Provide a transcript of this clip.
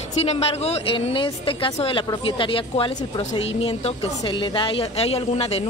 Sin embargo, en este caso de la propietaria, ¿cuál es el procedimiento que se le da? ¿Hay alguna denuncia?